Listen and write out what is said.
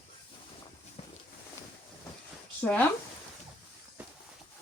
Джем.